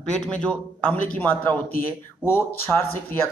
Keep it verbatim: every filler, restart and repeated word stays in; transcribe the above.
पेट में जो अम्ल की मात्रा होती है वो क्षार से क्रिया।